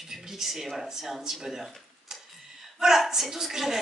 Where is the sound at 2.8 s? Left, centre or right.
Centre.